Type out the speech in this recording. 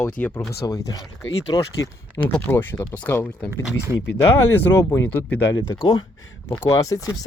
Є прогресова гідравліка. І трошки, ну, попроще, тобто скаут там підвісні педалі зроблені, тут педалі тако, по класиці все.